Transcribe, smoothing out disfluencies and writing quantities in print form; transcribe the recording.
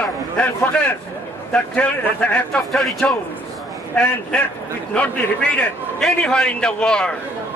And protest the act of Terry Jones and let it not be repeated anywhere in the world.